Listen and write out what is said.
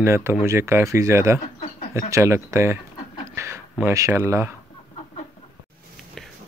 ना तो मुझे काफ़ी ज़्यादा अच्छा लगता है माशाअल्लाह।